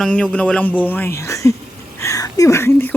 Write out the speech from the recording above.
Ng nyug na walang bunga eh. Di ba? Hindi ko